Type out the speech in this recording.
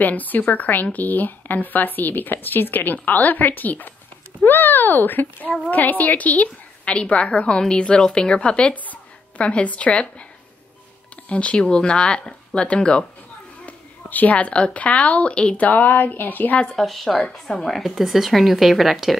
Been super cranky and fussy because she's getting all of her teeth. Whoa! Can I see your teeth? Daddy brought her home these little finger puppets from his trip, and she will not let them go. She has a cow, a dog, and she has a shark somewhere. This is her new favorite activity.